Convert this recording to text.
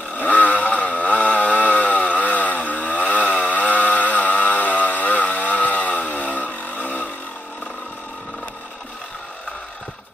(no speech)